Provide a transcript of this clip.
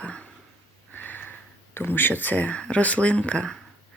Тому що це рослинка.